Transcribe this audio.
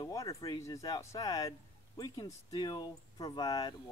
The water freezes outside, we can still provide